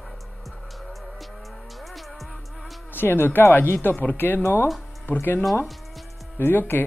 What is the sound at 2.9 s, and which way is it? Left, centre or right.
Speech, left.